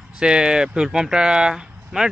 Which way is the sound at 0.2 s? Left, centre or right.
Centre.